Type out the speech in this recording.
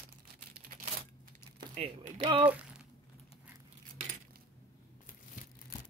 Here we go.